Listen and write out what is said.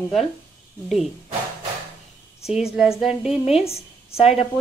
Angle D. C is less than D means side opposite.